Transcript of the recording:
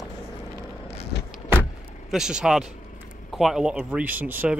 This has had quite a lot of recent service.